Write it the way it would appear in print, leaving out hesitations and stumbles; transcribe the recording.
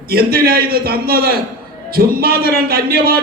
എന്തിനാ ഇത് തന്നത്? ചുമ്മാ രണ്ട് അന്യഭാഷ.